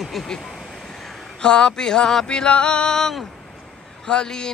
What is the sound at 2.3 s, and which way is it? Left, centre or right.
Speech, left.